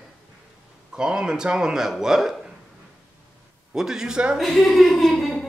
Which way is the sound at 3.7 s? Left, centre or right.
Centre.